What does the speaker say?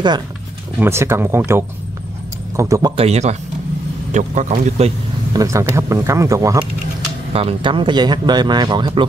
Mình sẽ cần một con chuột bất kỳ nha các bạn, chuột có cổng USB. Mình cần cái hub, mình cắm con chuột vào hub và mình cắm cái dây HDMI vào cái hub luôn.